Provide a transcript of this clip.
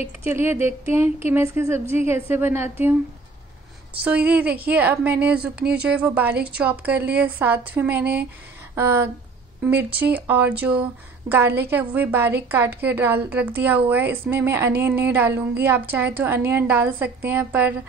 चलिए देखते हैं कि मैं इसकी सब्ज़ी कैसे बनाती हूँ। सो ये देखिए, अब मैंने ज़ुकीनी जो है वो बारीक चॉप कर ली है। साथ में मैंने मिर्ची और जो गार्लिक है वो भी बारीक काट के डाल रख दिया हुआ है। इसमें मैं अनियन नहीं डालूंगी, आप चाहे तो अनियन डाल सकते हैं, पर।